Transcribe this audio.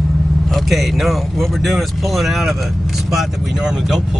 Okay, no, what we're doing is pulling out of a spot that we normally don't pull.